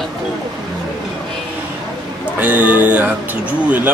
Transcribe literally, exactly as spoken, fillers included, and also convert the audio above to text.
Kongo. Eh, hatujue.